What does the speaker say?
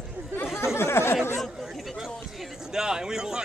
Pivot towards you. Да, and we will.